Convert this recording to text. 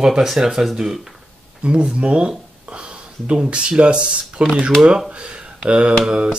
On va passer à la phase de mouvement. Donc Silas, premier joueur.